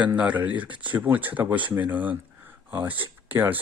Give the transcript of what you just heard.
날을 이렇게 지붕을 쳐다보시면은 쉽게 알 수.